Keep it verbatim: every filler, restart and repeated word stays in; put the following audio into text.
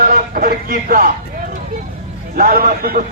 खडकीचा लाल माती.